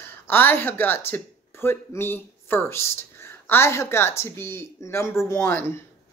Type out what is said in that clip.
I have got to put me first. I have got to be number one.